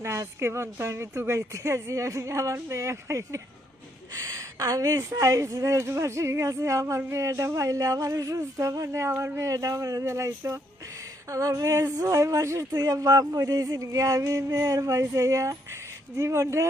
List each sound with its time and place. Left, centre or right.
0.0 s speech: right
9.4 s speech: right